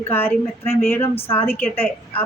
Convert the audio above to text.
കാര്യം എത്രയും വേഗം സാധിക്കട്ടെ. ആ.